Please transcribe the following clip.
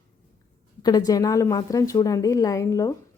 ఇక్కడ జనాలు మాత్రం చూడండి లైన్లో.